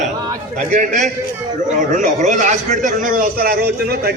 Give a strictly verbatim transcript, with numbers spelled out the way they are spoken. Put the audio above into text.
తగ్గారంటే రెండు ఒక రోజు ఆశ పెడితే రెండో రోజు వస్తారు. ఆ రోజు వచ్చిన.